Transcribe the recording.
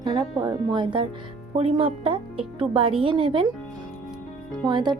আপনারা ময়দার পরিমাপটা একটু বাড়িয়ে নেবেন। ময়দাটা।